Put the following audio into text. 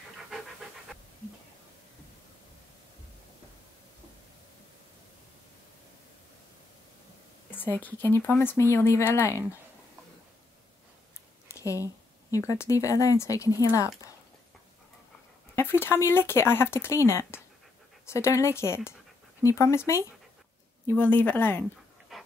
So, Key, can you promise me you'll leave it alone? Okay, you've got to leave it alone so it can heal up. Every time you lick it, I have to clean it. So don't lick it. Can you promise me? You will leave it alone.